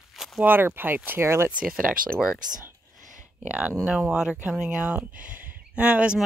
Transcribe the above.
Water piped here. Let's see if it actually works. Yeah, no water coming out. That was my